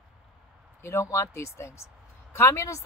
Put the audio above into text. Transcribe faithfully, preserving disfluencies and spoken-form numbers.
You don't want these things. Communists.